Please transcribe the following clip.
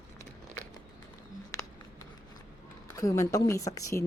คือมันต้องมีสักชิ้น